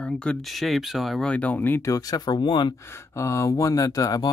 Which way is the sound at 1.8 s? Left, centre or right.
Left.